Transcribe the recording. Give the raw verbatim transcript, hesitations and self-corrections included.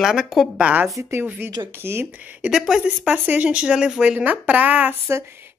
Lá na Cobasi, tem o vídeo aqui. E depois desse passeio a gente já levou ele na praça.